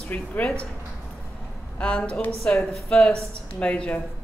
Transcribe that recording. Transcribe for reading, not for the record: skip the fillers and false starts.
Street grid, and also the first major